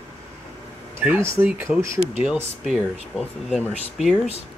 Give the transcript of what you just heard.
Taisley Kosher Dill Spears. Both of them are spears.